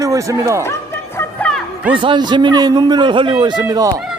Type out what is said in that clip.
흘리고 있습니다. 부산 시민이 눈물을 흘리고 있습니다.